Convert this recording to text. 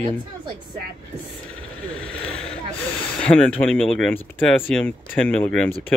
That sounds like sadness. 120 milligrams of potassium, 10 milligrams of